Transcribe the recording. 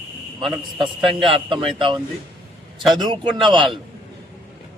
మనకు స్పష్టంగా అర్థమవుతా ఉంది. చదువుకున్న వాళ్ళు.